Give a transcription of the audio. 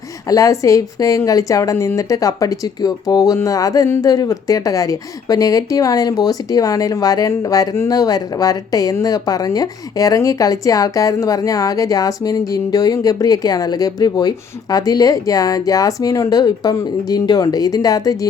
അല്ലാതെ safe game കളിച്ച് അവിടെ നിന്നിട്ട് കപ്പടിച്ച് പോകുന്ന അതെന്തൊരു വൃത്തികെട്ട കാര്യം. ഇപ്പോൾ നെഗറ്റീവ് ആണേലും പോസിറ്റീവ് ആണേലും വരുന്നത് വരട്ടെ എന്ന് പറഞ്ഞ് ഇറങ്ങി കളിച്ച ആൾക്കാരെന്ന് പറഞ്ഞാൽ ആകെ ജാസ്മിനും ജിന്റോയും ഗബ്രിയൊക്കെയാണല്ലോ. ഗബ്രി പോയി, അതിൽ ജാസ്മിനുണ്ട്, ഇപ്പം ജിൻഡോ ഉണ്ട്. ഇതിന്റെ അകത്ത്.